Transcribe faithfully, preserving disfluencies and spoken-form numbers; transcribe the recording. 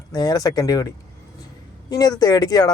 നേരെ സെക്കൻഡ് ചാടി. ഇനി അത് തേർഡിക്ക് ചാടാൻ.